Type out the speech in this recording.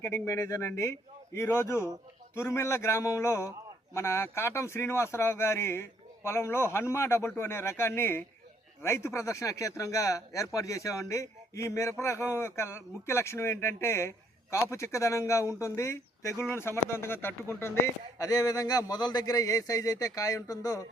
Marketing manager అండి. ఈరోజు తురిమిళ్ళ గ్రామంలో మన కాటం శ్రీనివాసరావు గారి పొలంలో హనుమా 22 అనే రకాన్ని రైతు ప్రదర్శన క్షేత్రంగా ఏర్పాటు చేసామండి. ఈ మిరప రకం యొక్క ముఖ్య లక్షణం ఏంటంటే కాపు చిక్కదనంగా ఉంటుంది, తెగుళ్ళను సమర్థవంతంగా తట్టుకుంటుంది. అదేవిధంగా మొదల దగ్గర ఏ సైజ్ అయితే కాయ ఉంటుందో